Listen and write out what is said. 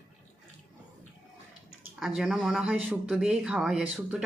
আর যেন মনে হয় শুক্তো দিয়েই খাওয়া যায়। শুক্তোটা।